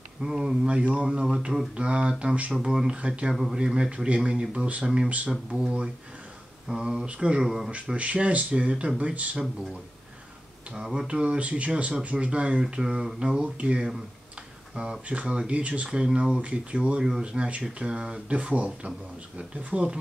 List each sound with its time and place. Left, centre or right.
0.2 s speech: centre
2.5 s speech: centre
7.4 s speech: centre
7.7 s speech: right
10.7 s speech: centre
18.3 s speech: right